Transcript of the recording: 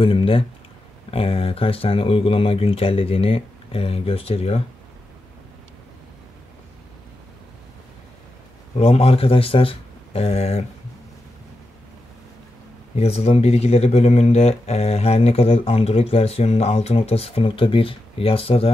Bölümde kaç tane uygulama güncellediğini gösteriyor. ROM arkadaşlar, yazılım bilgileri bölümünde her ne kadar Android versiyonunda 6.0.1 yazsa da.